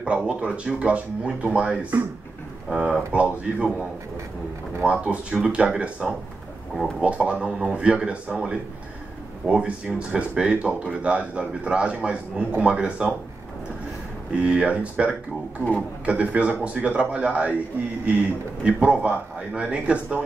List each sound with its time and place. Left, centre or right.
0.3 s speech: right
5.0 s speech: centre
14.3 s speech: centre
16.1 s speech: right